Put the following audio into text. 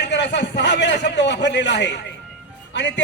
असा सहा वेळा शब्द वापरलेला आहे आणि ते.